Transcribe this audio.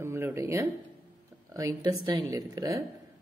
நம்மளுடைய இன்டெஸ்டைனில் இருக்கிற.